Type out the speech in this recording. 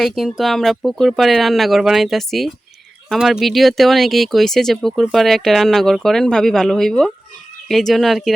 কিন্তু আমরা পুকুর পাড়ে রান্নাঘর বানাইতাছি। আমার ভিডিওতে অনেকেই কইছে যে পুকুর পাড়ে একটা রান্নাঘর করেন ভাবি, ভালো হইব, এই জন্য আর কি।